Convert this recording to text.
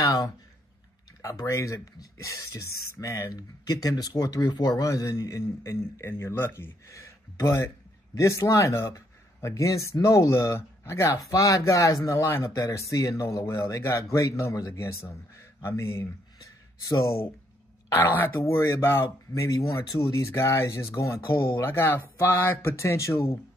Now, Braves, it's just, man, get them to score 3 or 4 runs and you're lucky. But this lineup against NOLA, I got 5 guys in the lineup that are seeing NOLA well. They got great numbers against them. I mean, so I don't have to worry about maybe 1 or 2 of these guys just going cold. I got 5 potential